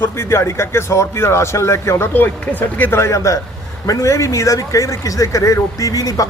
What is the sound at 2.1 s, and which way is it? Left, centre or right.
Speech, left.